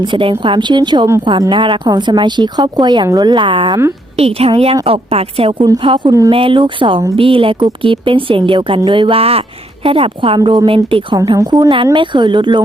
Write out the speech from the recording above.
แสดงความชื่นชมความน่ารักของสมาชิกครอบครัวอย่างล้นหลาม อีกทั้งยังออกปากแซวคุณพ่อคุณแม่ลูกสองบี้และกุ๊บกิ๊บเป็นเสียงเดียวกันด้วยว่า ระดับความโรแมนติกของทั้งคู่นั้นไม่เคยลดลง